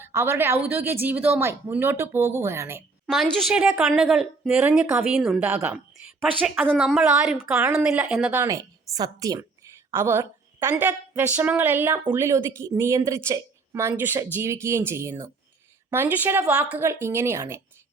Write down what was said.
അവരുടെ ഔദ്യോഗിക ജീവിതവുമായി മുന്നോട്ട് പോകുകയാണ്. മഞ്ജുഷയുടെ കണ്ണുകൾ നിറഞ്ഞു കവിയുന്നുണ്ടാകാം. പക്ഷെ അത് നമ്മളാരും കാണുന്നില്ല എന്നതാണ് സത്യം. അവർ തന്റെ വിഷമങ്ങളെല്ലാം ഉള്ളിലൊതുക്കി നിയന്ത്രിച്ച് മഞ്ജുഷ ജീവിക്കുകയും ചെയ്യുന്നു. മഞ്ജുഷയുടെ വാക്കുകൾ ഇങ്ങനെയാണ്.